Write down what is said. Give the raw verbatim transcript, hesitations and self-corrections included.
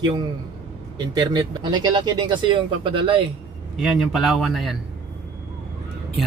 Yung internet. Malaki-laki din kasi yung papadala eh. Yan, yung Palawan na yan. Yan.